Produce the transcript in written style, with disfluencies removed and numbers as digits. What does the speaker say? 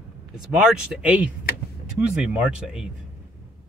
It's March the 8th. Tuesday, March the 8th.